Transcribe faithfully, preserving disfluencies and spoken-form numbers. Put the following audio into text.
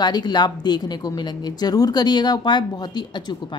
लाभ देखने को मिलेंगे। जरूर करिएगा उपाय, बहुत ही अचूक उपाय।